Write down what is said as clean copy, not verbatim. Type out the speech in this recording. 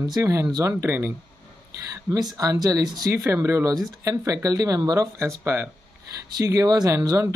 Hands-on training. Miss Anchal is chief embryologist and faculty member of Aspire. She gave us hands-on